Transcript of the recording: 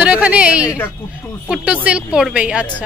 ওখানে এই কুট্টু সিল্ক পড়বেই। আচ্ছা।